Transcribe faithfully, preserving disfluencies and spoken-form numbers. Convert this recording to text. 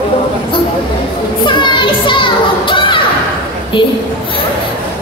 最初はパー。え？